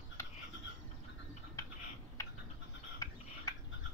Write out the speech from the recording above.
(no speech)